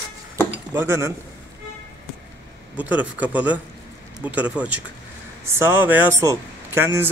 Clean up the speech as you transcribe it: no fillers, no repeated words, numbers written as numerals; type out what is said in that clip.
Baganın bu tarafı kapalı, bu tarafı açık. Sağ veya sol. Kendinize.